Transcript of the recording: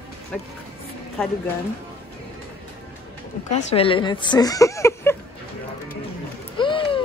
Like cardigan. You can't smell anything.